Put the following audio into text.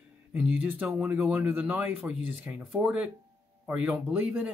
And you just don't want to go under the knife, or you just can't afford it, or you don't believe in it.